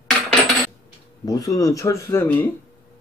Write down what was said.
못 쓰는 철수세미?